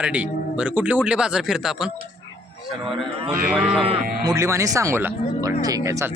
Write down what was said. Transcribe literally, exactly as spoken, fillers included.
Ready. बरं, कुठले कुठले बाजार फिरता आपण? मुडलिमानी सांगोला. बरं, ठीक आहे, चालतंय.